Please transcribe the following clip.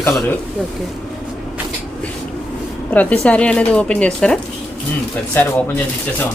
Colour. Okay, ప్రతి శారీ అనేది open చేస్తారా? ప్రతిసారి ఓపెన్ చేసి ఇచ్చేసాం.